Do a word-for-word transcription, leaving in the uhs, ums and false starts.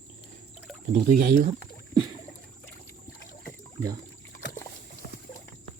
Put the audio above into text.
ปลาดุกตัวใหญ่อยู่ครับ เดี๋ยว